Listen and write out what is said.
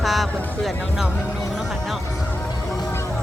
พาเพื่อนๆน้องๆนุ่งๆเนาะค่ะเนาะ